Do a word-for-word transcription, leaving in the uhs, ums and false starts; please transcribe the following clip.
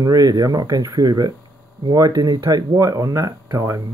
Really, I'm not against Fury, but why didn't he take Whyte on that time?